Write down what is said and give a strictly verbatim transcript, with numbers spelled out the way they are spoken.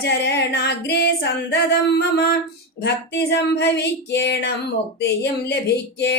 ചരണാഗ്രേ സന്തതം മമ ഭക്തി സംഭവിക്കേണം, മുക്തിയും ലഭിക്കേണം.